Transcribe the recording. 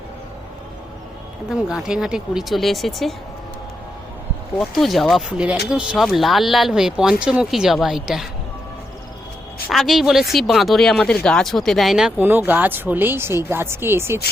একদম গাঁঠে গাঁঠে কুড়ি চলে এসেছে। কত জবা ফুলের, একদম সব লাল লাল হয়ে পঞ্চমুখী জবা এটা। আগেই বলেছি বাঁদরে আমাদের গাছ হতে দেয় না, কোনো গাছ হলেই সেই গাছকে এসে।